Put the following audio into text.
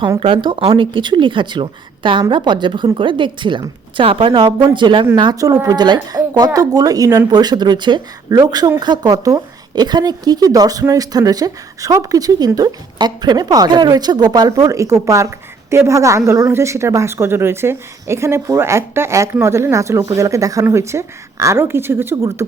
সংক্রান্ত অনেক কিছু লেখা ছিল, তা আমরা পর্যবেক্ষণ করে দেখছিলাম। চাঁপাইনবাবগঞ্জ জেলার নাচোল উপজেলায় কতগুলো ইউনিয়ন পরিষদ রয়েছে, লোক সংখ্যা কত, এখানে কি কি দর্শনীয় স্থান রয়েছে, সব কিছুই কিন্তু এক ফ্রেমে পাওয়া যায়। রয়েছে গোপালপুর ইকো পার্ক, তেভাগা আন্দোলন হয়েছে সেটার ভাস্কর্য রয়েছে। এখানে পুরো একটা এক নজরে নাচোল উপজেলাকে দেখানো হয়েছে। আরও কিছু কিছু গুরুত্বপূর্ণ।